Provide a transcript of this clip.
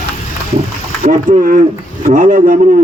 కాకపోతే కాలగమనం.